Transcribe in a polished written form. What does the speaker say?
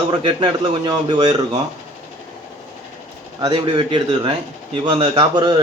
அப்புறம் கெட்டின இடத்துல கொஞ்சம் அப்படி ஒயர் இருக்கும், அதையும் இப்படி வெட்டி எடுத்துக்கிறேன். இப்போ அந்த காப்பரை.